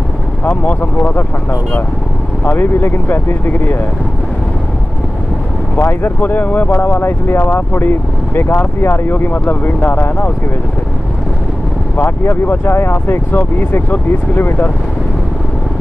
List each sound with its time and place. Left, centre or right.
0.5 s speech: left
2.5 s speech: left
5.8 s speech: left
12.0 s speech: left